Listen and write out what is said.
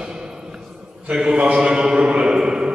Tego ważnego problemu.